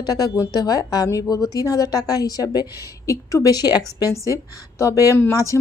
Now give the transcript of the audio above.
টাকা গুনতে হয়। আমি বলবো 3000 টাকা হিসাবে একটু বেশি এক্সপেন্সিভ, তবে মাঝে।